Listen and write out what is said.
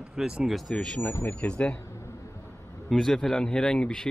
Kulesi'ni gösteriyor Şırnak merkezde. Müze falan herhangi bir şey.